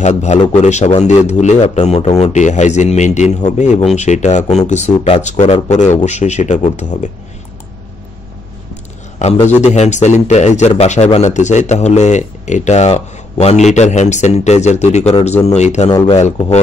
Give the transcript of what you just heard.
হাত ভালো করে সাবান দিয়ে ধুলে আপনার মোটামুটি হাইজিন মেনটেন হবে এবং সেটা কোনো কিছু টাচ করার পরে অবশ্যই সেটা করতে হবে। আমরা যদি হ্যান্ড স্যানিটাইজার বাসায় বানাতে চাই তাহলে এটা 1 litre hand sanitiser তৈরি করার জন্য ইথানল বা অ্যালকোহল।